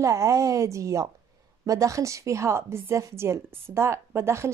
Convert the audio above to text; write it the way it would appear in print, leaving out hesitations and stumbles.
عادية، ما داخلش فيها بزاف ديال الصداع، ما داخلش.